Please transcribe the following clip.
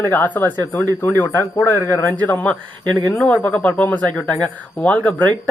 எனக்கு ஆசைவாசியை தூண்டி தூண்டி விட்டாங்க. கூட இருக்கிற ரஞ்சித் அம்மா எனக்கு இன்னும் ஒரு பக்கம் பர்ஃபார்மன்ஸ் ஆக்கி விட்டாங்க. வாழ்க்கை பிரைட்டா.